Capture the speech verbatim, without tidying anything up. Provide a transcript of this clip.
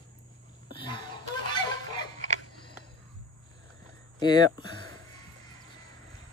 Yep.